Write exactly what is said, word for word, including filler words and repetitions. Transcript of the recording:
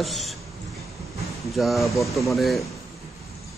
যা বর্তমানে।